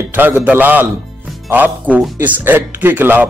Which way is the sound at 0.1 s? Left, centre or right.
Right.